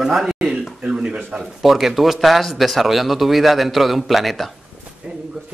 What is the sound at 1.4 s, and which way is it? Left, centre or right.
Speech, centre.